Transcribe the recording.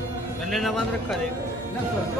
गन्ने ना बांध रखा देख।